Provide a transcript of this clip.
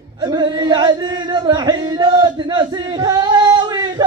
أمري عليل الرحيلات ناسي خاوي.